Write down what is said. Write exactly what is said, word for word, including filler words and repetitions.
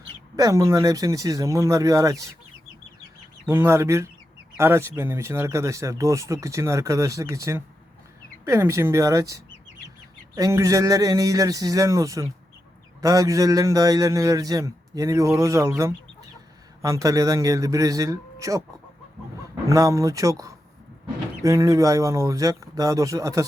Ben bunların hepsini çizdim. Bunlar bir araç. Bunlar bir araç benim için arkadaşlar. Dostluk için, arkadaşlık için. Benim için bir araç. En güzeller, en iyileri sizlerin olsun. Daha güzellerini, daha iyilerini vereceğim. Yeni bir horoz aldım. Antalya'dan geldi. Brezil. Çok namlı, çok ünlü bir hayvan olacak. Daha doğrusu atası.